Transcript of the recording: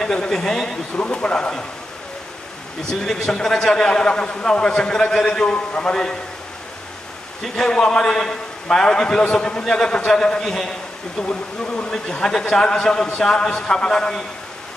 करते हैं, दूसरों को पढ़ाते हैं। इसलिए शंकराचार्य, अगर आपने सुना होगा, शंकराचार्य जो हमारे, ठीक है, वो हमारे मायावादी फिलोसॉफी ने अगर प्रचारित की है, किंतु उनको भी उनने जहाँ जहाँ चार दिशा में चार स्थापना की।